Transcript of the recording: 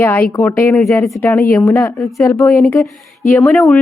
ആയിക്കോട്ടെ എന്ന് വിചാരിച്ചിട്ടാണ് യമുന. ചിലപ്പോൾ എനിക്ക് യമുന.